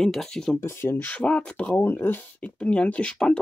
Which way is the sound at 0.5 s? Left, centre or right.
Left.